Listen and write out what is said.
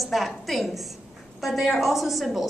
That, things. But they are also symbols.